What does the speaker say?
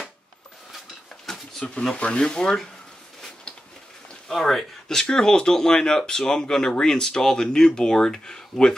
Let's open up our new board. Alright, the screw holes don't line up, so I'm going to reinstall the new board with